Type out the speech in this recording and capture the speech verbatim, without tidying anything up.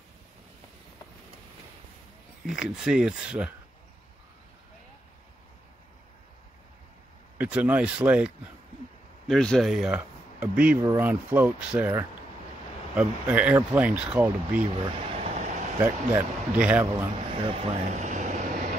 You can see it's uh, it's a nice lake. There's a, uh, a beaver on floats there. A, a airplane's called a Beaver. That, that de Havilland airplane.